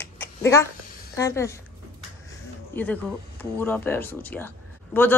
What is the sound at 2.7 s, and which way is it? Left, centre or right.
Speech, centre.